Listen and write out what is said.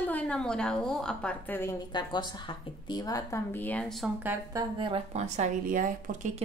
Los enamorados, aparte de indicar cosas afectivas, también son cartas de responsabilidades, porque hay que